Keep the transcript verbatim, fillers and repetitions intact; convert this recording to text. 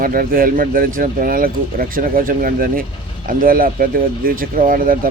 మాట్లాడుతూ హెల్మెట్ ధరించడం ప్రాణాలకు రక్షణ కవచం లాంటిదని, అందువల్ల ప్రతి ద్విచక్ర వాహనదారు.